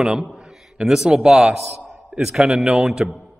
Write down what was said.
And this little boss is kind of known to